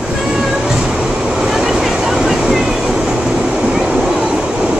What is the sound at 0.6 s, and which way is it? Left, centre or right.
Vehicle, centre.